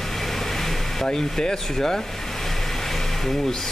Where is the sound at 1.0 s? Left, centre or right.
Centre.